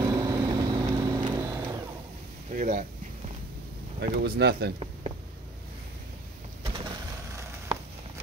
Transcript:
Look at that. Like it was nothing.